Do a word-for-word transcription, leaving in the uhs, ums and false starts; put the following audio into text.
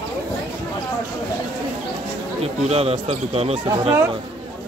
ये पूरा रास्ता दुकानों से भरा पड़ा है।